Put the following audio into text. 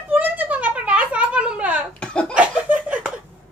புளிஞ்சுக்கோங்க, அப்ப நான் சாப்பிடணும்ல.